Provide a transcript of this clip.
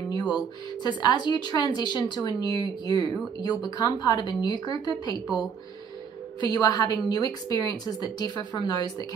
Renewal. It says, as you transition to a new you, you'll become part of a new group of people, for you are having new experiences that differ from those that